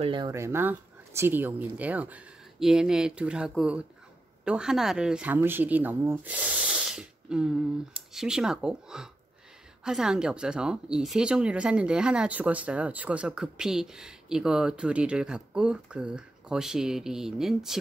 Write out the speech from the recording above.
아글레오레마 지리용인데요. 얘네 둘하고 또 하나를 사무실이 너무 심심하고 화사한 게 없어서 이 세 종류를 샀는데 하나 죽었어요. 죽어서 급히 이거 둘이를 갖고 그 거실이 있는